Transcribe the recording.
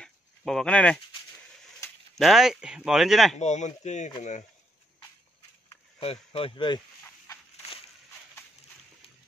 Bỏ vào cái này này. Đấy, bỏ lên trên này. Bỏ mình chi cái này. Thôi, thôi về.